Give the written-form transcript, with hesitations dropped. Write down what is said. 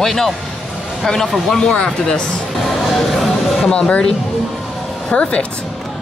Wait, no. I have enough for one more after this. Come on, birdie. Perfect.